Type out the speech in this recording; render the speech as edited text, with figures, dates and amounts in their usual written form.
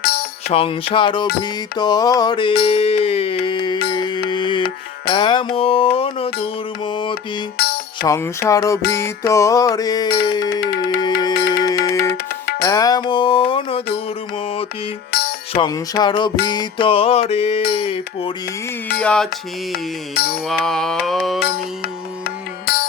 সংসার ভিতরে, এমন দুর্মতি সংসার ভিতরে, এমন দুর্মতি সংসার ভিতরে পড়িয়াছি আমি।